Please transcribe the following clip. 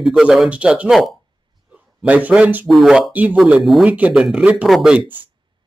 because I went to church. No. My friends, we were evil and wicked and reprobates.